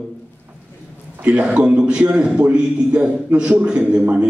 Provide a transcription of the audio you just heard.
Que las conducciones políticas no surgen de manera